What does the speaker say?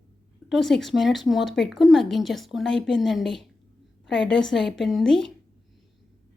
To 6 minutes మూత పెట్టుకుని మగ్గించేసుకోండి. అయిపోయిందండి, ఫ్రైడ్ రైస్ అయిపోయింది.